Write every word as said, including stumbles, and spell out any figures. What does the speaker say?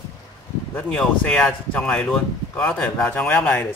Rất nhiều xe trong này luôn. Các bác có thể vào trang web này để.